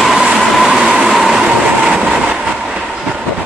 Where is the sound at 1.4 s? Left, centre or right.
Right.